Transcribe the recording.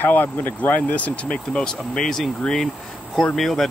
How I'm going to grind this and to make the most amazing green cornmeal that